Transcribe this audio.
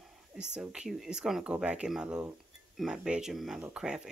It's so cute. It's going to go back in my bedroom, my little craft